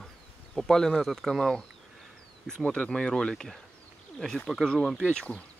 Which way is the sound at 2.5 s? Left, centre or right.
Left.